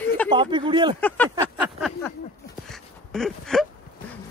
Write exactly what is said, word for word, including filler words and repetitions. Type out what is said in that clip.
पापी कुड़िया।